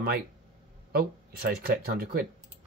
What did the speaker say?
Mate, oh, it says collect 100 quid.